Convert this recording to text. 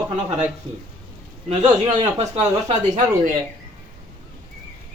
નોખા નોખા રાખી. ને જો ઝીણો ઝીણો ફર્સ્ટ ક્લાસ વરસાદ ચાલુ છે.